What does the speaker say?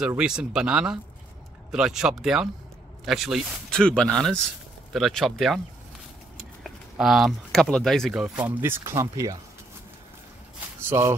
A recent banana that I chopped down, actually two bananas that I chopped down a couple of days ago from this clump here. So